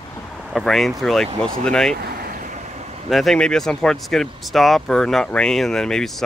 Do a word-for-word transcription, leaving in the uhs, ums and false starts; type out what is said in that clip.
of rain through like most of the night. And I think maybe at some point it's gonna stop or not rain, and then maybe some.